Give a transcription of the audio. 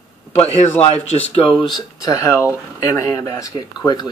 But his life just goes to hell in a handbasket quickly.